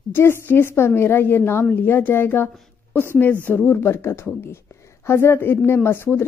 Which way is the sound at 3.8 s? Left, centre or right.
Left.